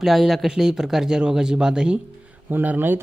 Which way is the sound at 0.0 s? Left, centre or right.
Centre.